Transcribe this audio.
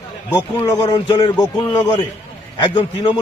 গোকুলনগর অঞ্চলের গোকুলনগরে একজন তৃণমূল।